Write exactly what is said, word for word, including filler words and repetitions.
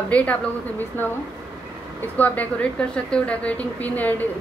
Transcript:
Update आप लोगों से मिस ना हो। इसको आप डेकोरेट कर सकते हो decorating pin and.